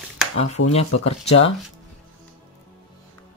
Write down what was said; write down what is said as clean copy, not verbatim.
AVO-nya bekerja.